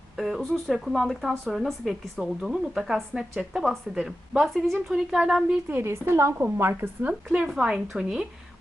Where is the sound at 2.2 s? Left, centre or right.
Centre.